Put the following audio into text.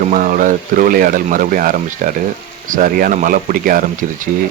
பெருமாளோட திருவிளையாடல் மறுபடியும் ஆரம்பிச்சிட்டாரு. சரியான மழை பிடிக்க ஆரம்பிச்சிருச்சு.